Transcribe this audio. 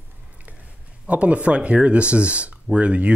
Up on the front here, this is where the